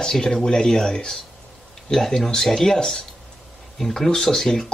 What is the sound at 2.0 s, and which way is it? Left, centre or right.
Speech, centre.